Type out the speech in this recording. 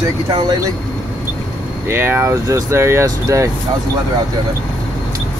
Shakytown lately? Yeah, I was just there yesterday. How's the weather out there?